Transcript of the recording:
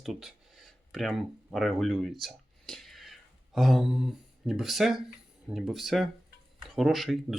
Тут прям регулюється. Ніби все, ніби все. Хороший.